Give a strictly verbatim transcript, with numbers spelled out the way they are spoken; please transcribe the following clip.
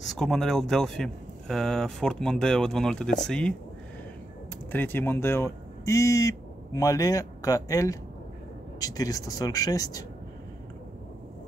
С Common Rail Delphi, Ford Mondeo два ноль T D C I, третий Mondeo и Mahle K L четыреста сорок шесть.